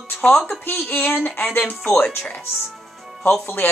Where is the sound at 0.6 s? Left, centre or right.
Left.